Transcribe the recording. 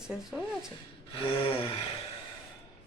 শেষ হয়ে গেছে।